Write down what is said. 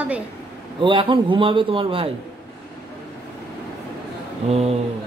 ও এখন ঘুমাবে তোমার ভাই? ও।